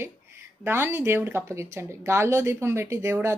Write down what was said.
దాన్ని దేవుడికి అప్పగించండి. గాల్లో దీపం పెట్టి దేవుడా.